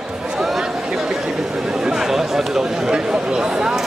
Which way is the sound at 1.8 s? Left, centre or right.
Centre.